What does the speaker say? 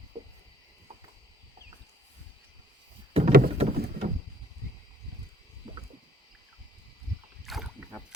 ครับ